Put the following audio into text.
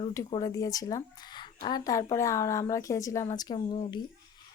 রুটি করে দিয়েছিলাম। আর তারপরে আর আমরা খেয়েছিলাম আজকে মুড়ি।